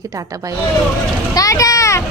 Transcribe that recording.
Tata, bye. Tata.